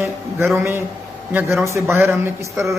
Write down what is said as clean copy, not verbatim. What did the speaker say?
घरों में या घरों से बाहर हमने किस तरह।